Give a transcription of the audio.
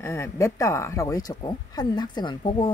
맵다라고 외쳤고 한 학생은 보고.